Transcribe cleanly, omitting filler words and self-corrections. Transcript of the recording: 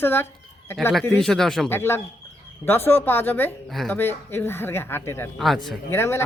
1,30,000 1,30,000 দেওয়া সম্ভব। 1,10,000ও পাওয়া যাবে। তবে এগুলো আর কি হাটের আর কি। আচ্ছা। গ্রাম।